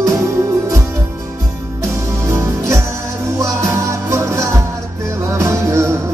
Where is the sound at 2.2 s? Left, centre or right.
Right.